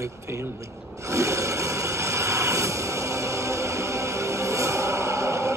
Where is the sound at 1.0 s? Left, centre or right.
Right.